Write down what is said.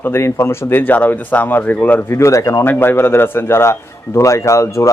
আপনাদের ইনফরমেশন দিই, যারা হইতেছে আমার রেগুলার ভিডিও দেখেন, অনেক ভাই ব্রাদার আছেন যারা ধোলাইখাল, জোড়া।